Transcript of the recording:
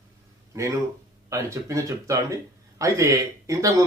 నేను ఆయన చెప్పింది చెప్తా అండి. అయితే ఇంతకుముందు.